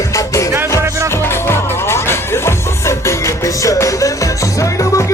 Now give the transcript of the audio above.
Gel böyle biraz oyna. Sevdiğimi söyleme. Söyle bakayım.